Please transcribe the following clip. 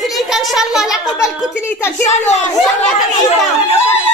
كتليته ان شاء الله، العقوبة الكتليته كي اليوم ان شاء الله.